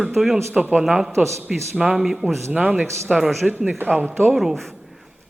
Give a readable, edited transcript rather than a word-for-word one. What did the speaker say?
Konsultując to ponadto z pismami uznanych starożytnych autorów,